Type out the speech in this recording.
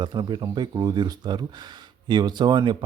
రత్నపీఠంపై కొలువుదీరుస్తారు. ఈ ఉత్సవాన్ని.